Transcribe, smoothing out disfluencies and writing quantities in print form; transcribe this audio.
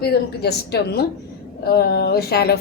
ഇത് നമുക്ക് ജസ്റ്റ് ഒന്ന് ഒരു ഷാലോ.